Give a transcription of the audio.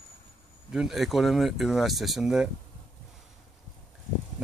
Dün Ekonomi Üniversitesi'nde.